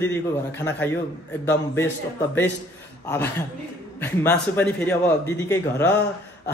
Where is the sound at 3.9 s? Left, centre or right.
Centre.